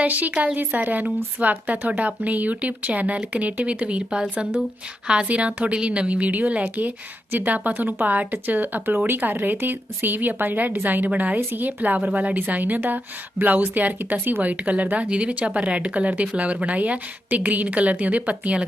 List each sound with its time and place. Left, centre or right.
0.0 s speech: right